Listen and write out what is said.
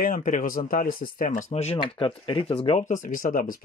Einam prie horizontalios sistemos. Nu, žinot, kad ritas gaubtas visada bus.